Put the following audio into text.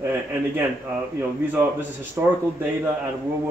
And again, you know, this is historical data out of World War.